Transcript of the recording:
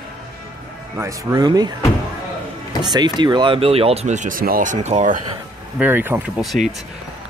Nice roomy. Safety, reliability, Altima is just an awesome car. Very comfortable seats.